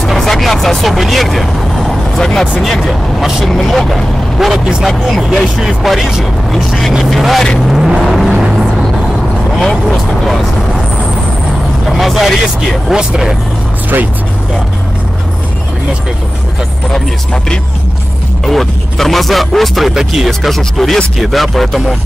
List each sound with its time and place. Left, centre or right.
0.0 s vehicle: centre
2.7 s speech: centre
8.0 s vehicle: centre
9.6 s speech: centre
11.9 s speech: centre
12.9 s speech: centre
18.4 s speech: centre